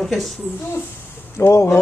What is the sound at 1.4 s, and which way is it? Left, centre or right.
Speech, left.